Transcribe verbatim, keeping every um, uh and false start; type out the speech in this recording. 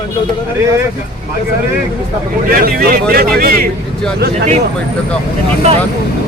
आणलं होतं का? कारण यासाठी त्या समिती तुम्ही स्थापन केली. समन्वय समितीच्या नियमित बैठका होत असतात.